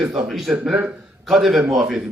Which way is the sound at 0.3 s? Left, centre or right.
Centre.